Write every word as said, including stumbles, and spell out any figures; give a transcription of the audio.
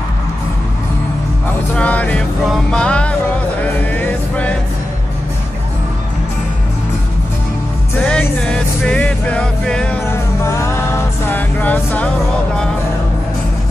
I was running from my brother and his friends. Take the sweet perfume and mountain grass I roll down.